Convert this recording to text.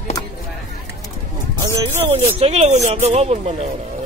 அந்த இதை கொஞ்சம் செகில கொஞ்சம் அப்படியே ஓப்பன் பண்ண.